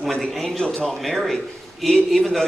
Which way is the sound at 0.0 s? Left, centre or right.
Centre.